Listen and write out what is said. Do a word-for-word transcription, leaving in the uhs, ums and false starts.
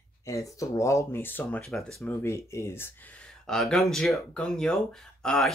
And enthralled me so much about this movie is uh, Gong Jo. Gong Yoo. Uh,